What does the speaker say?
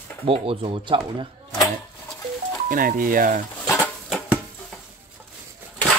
Bộ rổ chậu nhá. Đấy. Cái này thì.